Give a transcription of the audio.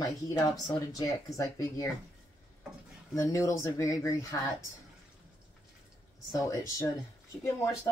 My heat up, so did Jack, because I figure the noodles are very, very hot. So it should get more stuff.